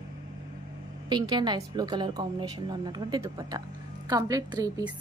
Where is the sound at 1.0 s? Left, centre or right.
Centre.